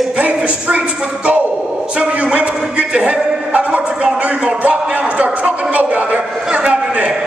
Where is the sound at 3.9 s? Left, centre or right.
Centre.